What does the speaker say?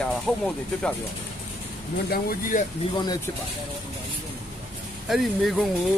ဟုတ်မဟုတ်ပြပြပြော လွန်တန်ဖိုးကြီးတဲ့မိကုန်းလည်းဖြစ်ပါတယ်။အဲ့ဒီမိကုန်းကို